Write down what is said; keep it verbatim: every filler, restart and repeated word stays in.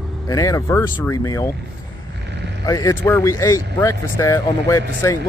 An anniversary meal. It's where we ate breakfast at on the way up to Saint